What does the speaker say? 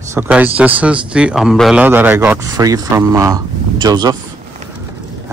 So guys, this is the umbrella that I got free from Joseph.